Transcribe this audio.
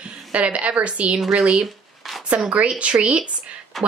that I've ever seen, really. Some great treats.